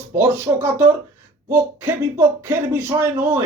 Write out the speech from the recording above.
স্পর্শকাতর, পক্ষে বিপক্ষের বিষয় নয়।